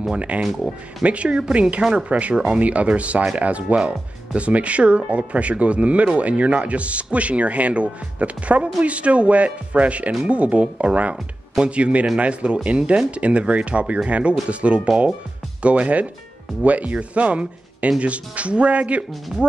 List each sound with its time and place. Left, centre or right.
0.1 s speech: right
0.4 s speech: centre
1.0 s speech: right
2.6 s speech: right